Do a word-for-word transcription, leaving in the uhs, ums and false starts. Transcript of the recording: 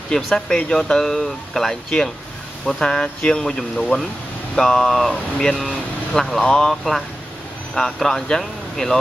ជាពិសេសពេលយកទៅកន្លែងជាងព្រោះថាជាងមួយចំនួនក៏មានខ្លះល្អខ្លះអាក្រក់អញ្ចឹងគីឡូ។